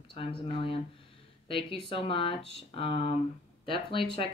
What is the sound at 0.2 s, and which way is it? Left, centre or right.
Speech, left.